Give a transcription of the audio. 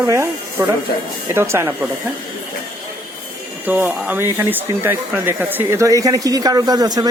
ভাইয়া প্রোডাক্ট? এটাও China product. হ্যাঁ, তো আমি এখানে স্ক্রিনটা একটু দেখাচ্ছি। তো এখানে কি কি কারুকাজ আছে ভাই?